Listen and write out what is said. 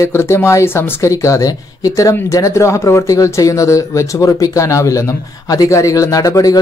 കൃത്യമായി സംസ്കരിക്കാതെ ഇത്തരം ജനദ്രോഹ പ്രവൃത്തികൾ ചെയ്യുന്നത് വെച്ചുപൊറുപ്പിക്കാനാവില്ലെന്നും അധികാരികൾ നടപടികൾ.